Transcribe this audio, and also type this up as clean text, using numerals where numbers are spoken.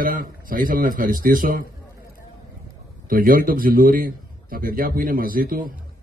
Θα ήθελα να ευχαριστήσω τον Γιώργη τον Ξυλούρη, τα παιδιά που είναι μαζί του.